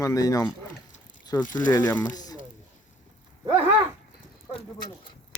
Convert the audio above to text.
Mən də inanmıram. Çölçülük eləyənməz.